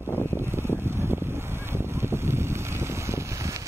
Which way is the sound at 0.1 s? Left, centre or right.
Left.